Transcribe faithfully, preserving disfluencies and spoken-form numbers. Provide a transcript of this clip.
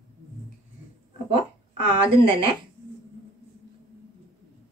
അപ്പോൾ ആദ്യം തന്നെ.